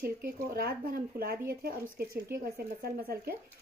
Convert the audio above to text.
छिलके को रात भर हम फुला दिए थे और उसके छिलके को ऐसे मसल मसल के।